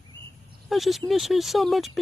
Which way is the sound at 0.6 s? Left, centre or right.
Centre.